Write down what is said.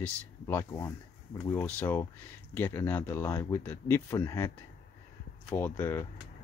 This black one, but we also get another light with a different head for the